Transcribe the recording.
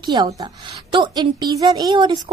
किया होता। तो इंटीजर ए और इसको।